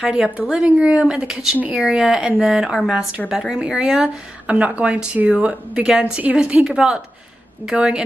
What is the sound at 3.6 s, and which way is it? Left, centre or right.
Speech, centre.